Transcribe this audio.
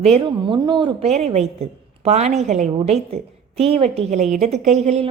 வெறும் 300 பேரை வைத்து பானைகளை உடைத்து தீவட்டிகளை இடது கைகளிலும்.